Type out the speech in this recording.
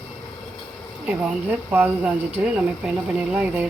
இப்போ வந்து பாகு காஞ்சிட்டு நம்ம இப்போ என்ன பண்ணிடலாம், இதை.